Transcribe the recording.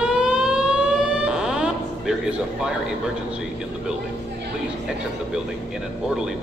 There is a fire emergency in the building. Please exit the building in an orderly